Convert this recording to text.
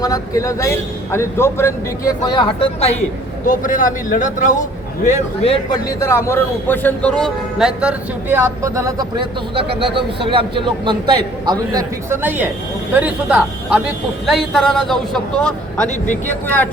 प्रमाणात केलं जाईल आणि जोपर्यंत बीके कोया हटत नाही तोपर्यंत आम्ही लढत राहू. वेळ वेळ पडली तर आमरण उपोषण करू, नाहीतर शेवटी आत्मदहनाचा प्रयत्न सुद्धा करण्याचा सगळे आमचे लोक म्हणतायत. अजून काय फिक्स नाही आहे, तरी सुद्धा आम्ही कुठल्याही थराला जाऊ शकतो आणि बीके कोया.